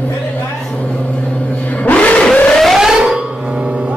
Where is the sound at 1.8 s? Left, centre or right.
Left.